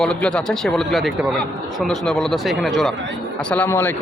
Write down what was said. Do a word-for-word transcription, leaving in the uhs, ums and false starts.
বলদগুলো চাচ্ছেন সেই বলদগুলো দেখতে পাবেন। সুন্দর সুন্দর বলদ আছে এখানে জোড়া। আসসালামু আলাইকুম।